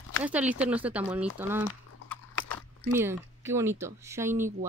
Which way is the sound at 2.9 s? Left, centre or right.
Centre.